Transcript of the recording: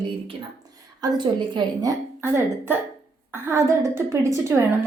ചൊല്ലിയിരിക്കണം. അത് ചൊല്ലിക്കഴിഞ്ഞ് അതെടുത്ത് പിടിച്ചിട്ട് വേണം.